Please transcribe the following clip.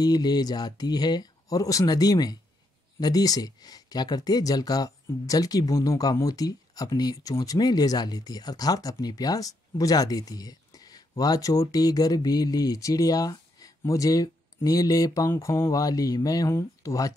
ले जाती है और उस नदी से क्या करती है, जल की बूंदों का मोती अपनी चोंच में ले जा लेती है, अर्थात अपनी प्यास बुझा देती है। वह छोटी गर्बीली चिड़िया मुझे नीले पंखों वाली मैं हूँ। तो वह।